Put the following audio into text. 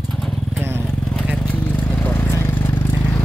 ก็ขับขี่ให้ปลอดภัยนะคะ